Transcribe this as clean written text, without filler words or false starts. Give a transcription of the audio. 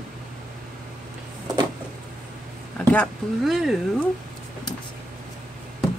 I've got blue.